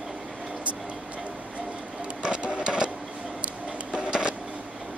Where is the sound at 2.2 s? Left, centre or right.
Right.